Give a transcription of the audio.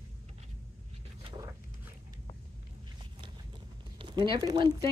When everyone